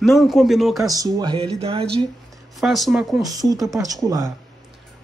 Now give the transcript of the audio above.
Não combinou com a sua realidade? Faça uma consulta particular.